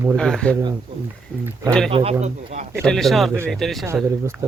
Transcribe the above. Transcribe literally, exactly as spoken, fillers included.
মুরগির ইটালি শহর, ইটালি শহর। আশা করি বুঝতে।